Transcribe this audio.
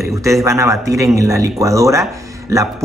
Ustedes van a batir en la licuadora la